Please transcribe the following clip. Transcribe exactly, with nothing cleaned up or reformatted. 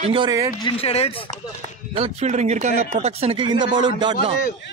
இங்க ஒரு edge, inside edge. Leg fielder இங்க இருக்காங்க ப்ரொடெக்ஷனுக்கு. இந்த பாலும் டாட் தான்.